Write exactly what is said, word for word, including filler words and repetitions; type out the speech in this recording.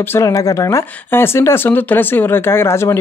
எபிசோட என்ன காட்டுறாங்கன்னா, சின்ராஸ் வந்து துளசி விடுறதுக்காக ராஜபாண்டி.